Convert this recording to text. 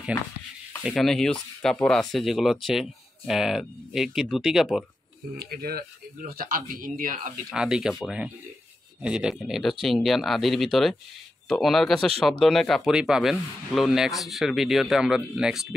দেখেন এখানে হিউজ কাপড় আছে, যেগুলো হচ্ছে এই কি ধুতি কাপড়? এগুলো হচ্ছে আদি, ইন্ডিয়ান আদি। আদি কাপড়, হ্যাঁ। এই যে দেখেন, এটা হচ্ছে ইন্ডিয়ান আদির ভিতরে। তো ওনার কাছে সব ধরনের কাপড়ই পাবেন। এগুলো নেক্সটের ভিডিওতে আমরা নেক্সট।